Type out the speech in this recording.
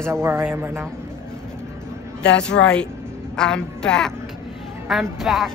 Is that where I am right now? That's right. I'm back. I'm back.